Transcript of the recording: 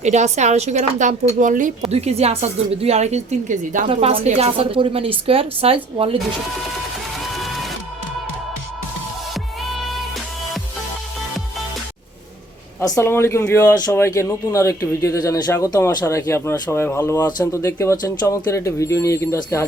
এটা আছে 250 গ্রাম, দাম পড়বে অনলি 2 কেজি আচার ধরবে, 2-2.5 KG 3 KG, দাম 5 কেজি আচার পরিমাণ square size only 200। আসসালামু আলাইকুম ভিউয়ার, সবাইকে নতুন আর একটি ভিডিওতে জানাই স্বাগতম। আশা রাখি আপনারা সবাই ভালো আছেন। তো দেখতে পাচ্ছেন চমৎকার একটি ভিডিও নিয়ে কিন্তু আজকে।